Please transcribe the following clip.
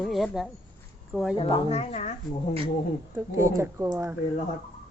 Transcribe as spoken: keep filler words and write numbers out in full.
เอสอะกลัว อย่าร้องไห้นะ งงงง ทุกทีจะกลัว ไปรอด